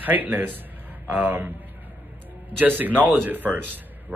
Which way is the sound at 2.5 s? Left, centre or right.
Right.